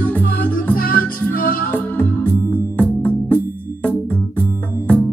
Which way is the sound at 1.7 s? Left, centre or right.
Left.